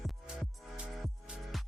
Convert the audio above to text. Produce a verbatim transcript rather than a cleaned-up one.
(no speech)